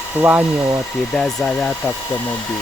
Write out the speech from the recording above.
В плані от іде заряд автомобіля.